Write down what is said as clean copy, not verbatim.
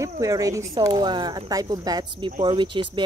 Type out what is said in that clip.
We already saw a type of bats before, which is